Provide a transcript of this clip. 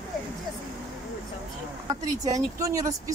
Смотрите, а никто не расписал.